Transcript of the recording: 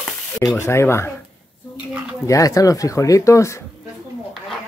Amigos, ahí va. Ya están los frijolitos.